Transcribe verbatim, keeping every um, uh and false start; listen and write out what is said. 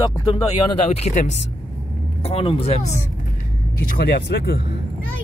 Qilib yonidan o'tib ketamiz. Qonun buzamiz. Kech qolyapsizlar-ku.